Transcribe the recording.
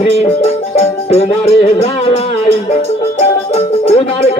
তোমারে জ্বালাই ওনার।